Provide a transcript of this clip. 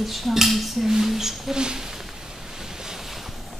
Членом Олексія Андрія Шкура.